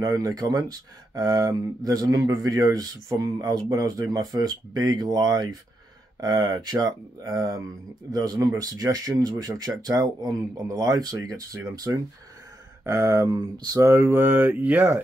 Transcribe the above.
Know in the comments. There's a number of videos from when I was doing my first big live chat. There was a number of suggestions which I've checked out on the live, so you get to see them soon. Yeah,